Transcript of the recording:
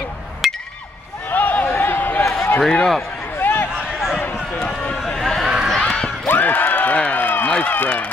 Straight up. Nice grab, nice grab.